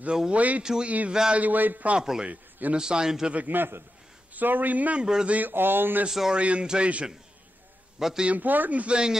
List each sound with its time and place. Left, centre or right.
0.3 s a man's voice: right
2.0 s a man's voice: centre
2.2 s a man's voice: right
2.8 s a man's voice: centre
3.4 s a man's voice: right
5.0 s a man's voice: centre
5.5 s speech: right
6.0 s a man's voice: centre
6.3 s speech: right
8.0 s a man's voice: centre
8.3 s speech: right; by 9.2 s centre